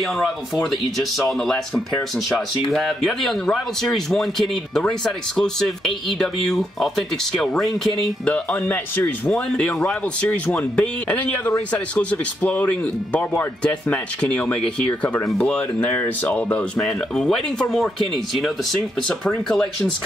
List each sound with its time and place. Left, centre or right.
0.7 s speech: centre
8.5 s speech: left
9.3 s speech: centre